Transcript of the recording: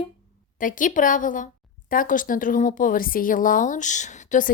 Такі правила. Також на другому поверсі є лаунж, досить.